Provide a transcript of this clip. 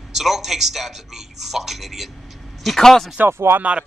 So don't take stabs at me, you fucking idiot. He calls himself, well, I'm not a